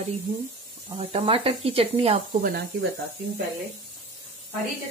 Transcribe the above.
रही हूँ और टमाटर की चटनी आपको बना के बताती हूँ। पहले हरी।